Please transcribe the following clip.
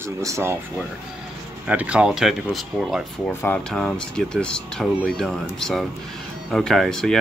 The software. I had to call technical support like 4 or 5 times to get this totally done. So, okay, so you